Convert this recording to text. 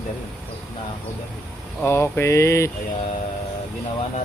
Na overheat. Okay. Kaya ginawa.